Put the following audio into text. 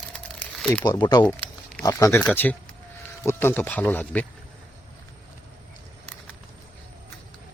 এই পর্বটাও আপনাদের কাছে অত্যন্ত ভালো লাগবে।